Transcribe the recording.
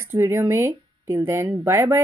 Video में। Till then bye bye.